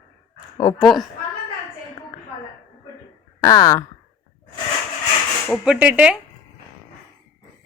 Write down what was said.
ഉപ്പ്, ആ ഉപ്പിട്ടിട്ട്.